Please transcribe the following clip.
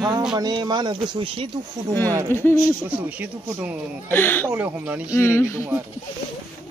माने मा होनो गोसोआव एसे दुखु दङ आरो, गोसोआव एसे दुखु दङ, ओंखायनो खावलायाव हमनानै जिरायबाय दङ आरो।